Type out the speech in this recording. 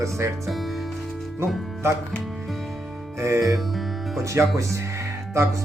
Серця. Ну, так, хоч якось так.